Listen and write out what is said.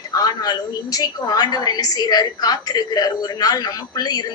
ஆனாலும் இன்றைக்கும் ஆண்டவர் என்ன செய்யறாரு? காத்திருக்கிறாரு. ஒரு நாள் நமக்குள்ள இருந்து.